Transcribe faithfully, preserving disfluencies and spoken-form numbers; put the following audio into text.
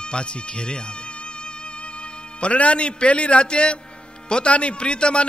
પાછી ઘેરે આવે. પરણાની પેલી રાતે પોતાની પ્રીતમાને.